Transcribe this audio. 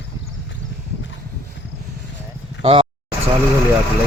हा, चालू झाली आपलं.